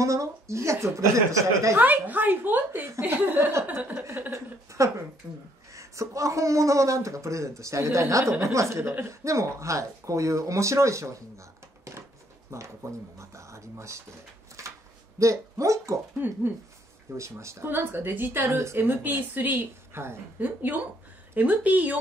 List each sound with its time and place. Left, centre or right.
0.0 s a man's voice: right
1.8 s speech: right
4.3 s a man's voice: right
5.2 s speech: right
5.7 s a man's voice: right
14.6 s a sound: right
15.1 s a man's voice: right
16.2 s speech: right
17.2 s speech: right
20.4 s speech: right